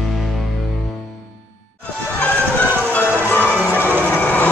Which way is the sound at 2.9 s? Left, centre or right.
Left.